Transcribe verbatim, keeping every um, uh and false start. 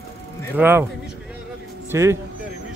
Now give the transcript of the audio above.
Bravo. Ti?